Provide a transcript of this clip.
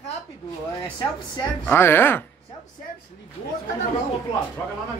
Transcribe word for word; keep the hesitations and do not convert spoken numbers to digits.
Rápido, é self-service. Ah, é? Self-service, ligou, tá na mão. Pro outro lado, joga lá na